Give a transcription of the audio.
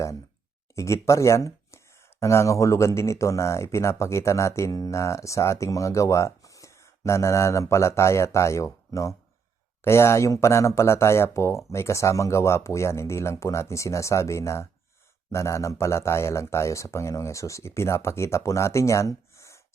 Higit pa riyan, nangangahulugan din ito na ipinapakita natin na sa ating mga gawa na nananampalataya tayo, no? Kaya yung pananampalataya po, may kasamang gawa po yan. Hindi lang po natin sinasabi na nananampalataya lang tayo sa Panginoong Yesus. Ipinapakita po natin yan.